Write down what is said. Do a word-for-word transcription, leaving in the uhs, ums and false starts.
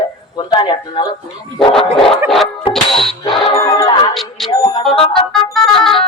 குந்தாணி எடுத்தனால.